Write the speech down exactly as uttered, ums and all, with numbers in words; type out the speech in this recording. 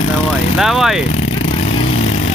Давай, давай.